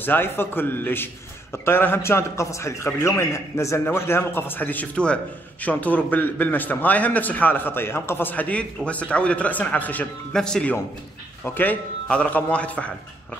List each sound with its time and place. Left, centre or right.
0.0 s a man's voice: left
10.3 s a man's voice: centre
11.4 s a man's voice: left